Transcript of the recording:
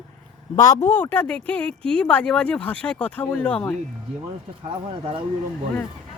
বাবু ওটা দেখে কি বাজে বাজে ভাষায় কথা বললো আমায়। যে মানুষটা খারাপ হয় না তারাও ওরকম বলে।